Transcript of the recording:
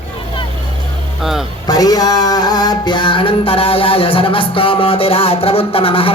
పర్యాప్య అనంతరాయాయ సర్వస్తోమోతిరాత్రముత్తమ.